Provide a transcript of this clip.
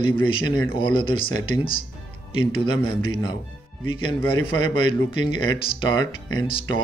Calibration and all other settings into the memory now. We can verify by looking at start and stop.